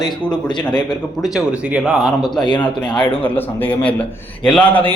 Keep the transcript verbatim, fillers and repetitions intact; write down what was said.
சூடு பிடிச்சி நிறைய பேருக்கு பிடிச்ச ஒரு சீரியலாக ஆரம்பத்தில் ஐயனார் துணை ஆயிடுங்கிறதுல சந்தேகமே இல்லை. எல்லா கதையும்.